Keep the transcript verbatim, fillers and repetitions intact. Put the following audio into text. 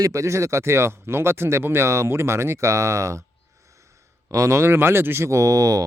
빨리 빼주셔야 될 것 같아요. 논 같은 데 보면 물이 많으니까 어, 논을 말려주시고.